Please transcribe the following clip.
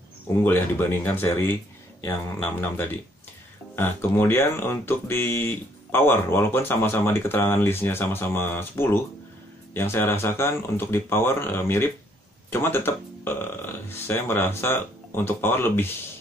unggul ya dibandingkan seri yang 66 tadi. Nah, kemudian untuk di power, walaupun sama-sama di keterangan listnya sama-sama 10, yang saya rasakan untuk di power mirip, cuma tetap saya merasa untuk power lebih